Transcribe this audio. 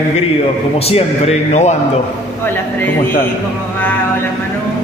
Grido, como siempre, innovando. Hola Freddy, ¿cómo están? ¿Cómo va? Hola Manu.